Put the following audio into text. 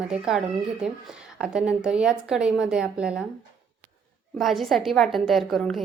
काढून घेते. आता नंतर याच कढईमध्ये आपल्याला भाजीसाठी वाटण तयार करून घ्यायचं.